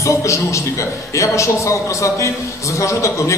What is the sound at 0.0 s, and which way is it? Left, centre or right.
A man's voice, left.